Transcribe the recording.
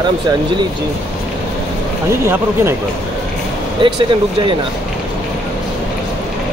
आराम से अंजलि जी। अंजलि जी यहाँ पर रुकिए ना एक बार। एक सेकंड रुक जाइए ना।